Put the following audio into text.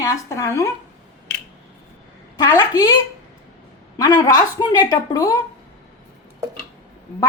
వేస్తున్నాను. తలకి మనం రాసుకునేటప్పుడు.